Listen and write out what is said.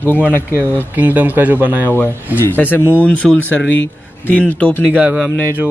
Gondwana kingdom का जो बनाया हुआ है। ऐसे मून सूल सर्री 3 तोप निगाह हमने जो।